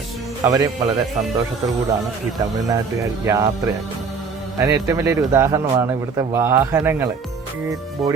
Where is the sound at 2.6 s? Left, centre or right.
Centre.